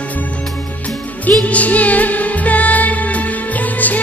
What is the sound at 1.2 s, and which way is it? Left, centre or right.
Music, left.